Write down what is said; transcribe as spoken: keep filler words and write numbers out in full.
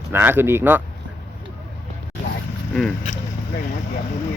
หนาขึ้นอีกเนาะ อืม เร่งมาเสียบบ่มี